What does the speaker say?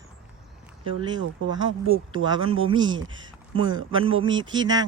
เร็วๆ เพราะว่าเฮาบุ๊กตั๋วมันบ่มีมื้อ มันบ่มีที่นั่ง